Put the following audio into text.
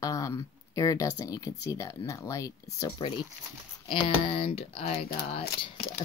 iridescent. You can see that in that light. It's so pretty. And I got a